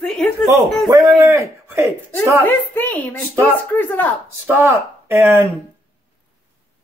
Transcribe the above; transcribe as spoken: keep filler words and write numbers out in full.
Oh, wait, wait, wait, wait, wait. Stop. It's his theme, and Stop. He screws it up. Stop. And.